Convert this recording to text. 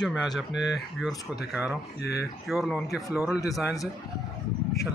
जो मैं आज अपने व्यूअर्स को दिखा रहा हूँ ये प्योर लॉन के फ्लोरल डिज़ाइन है।